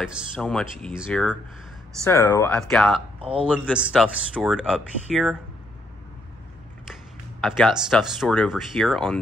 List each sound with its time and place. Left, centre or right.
0.0 s speech: centre
3.2 s a man's voice: centre
3.4 s speech: centre
6.9 s speech: centre